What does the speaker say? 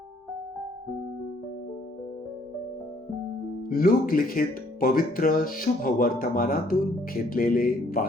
लोकलिखित पवित्र शुभ वर्तमानातून घेतलेले.